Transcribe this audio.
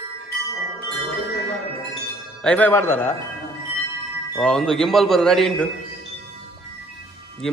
Wifi ಮಾಡ್ತಾರ? ಒಂದು gimbal ಬರೋ ರೆಡಿ ಉಂಟು.